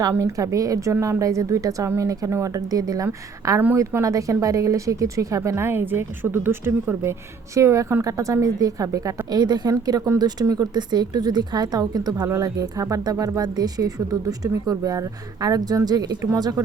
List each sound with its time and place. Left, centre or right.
0.2 s a woman's voice: right